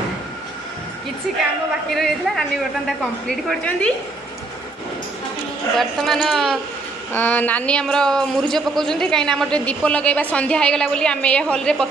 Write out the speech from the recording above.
କିଛି କାମ ବାକି ରହିଯାଇଥିଲା, ନାନୀ ବର୍ତ୍ତମାନ ତା କମ୍ପ୍ଲିଟ୍ କରିଛନ୍ତି। ବର୍ତ୍ତମାନ ନାନୀ ଆମର ମୁରୁଜ ପକାଉଛନ୍ତି, କାହିଁକିନା ଆମର ଟିକେ ଦୀପ ଲଗାଇବା ସନ୍ଧ୍ୟା ହେଇଗଲା ବୋଲି ଆମେ ଏ ହଲ୍ରେ।